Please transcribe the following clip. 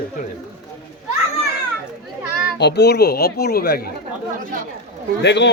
অপূর্ব অপূর্ব baggy দেখুন।